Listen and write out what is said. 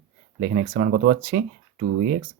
তাহলে এখানে এক্সের মান কত পাচ্ছি? Two x.